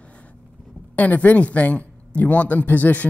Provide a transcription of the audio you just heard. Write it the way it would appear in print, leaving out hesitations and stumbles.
And if anything, you want them positioned